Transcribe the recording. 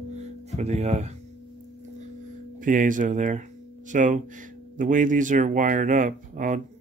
For the piezo there. So the way these are wired up, I'll